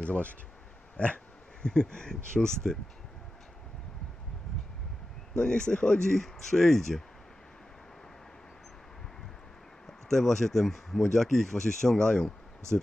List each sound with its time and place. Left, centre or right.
0.0 s speech: left
5.3 s speech: centre
9.8 s speech: centre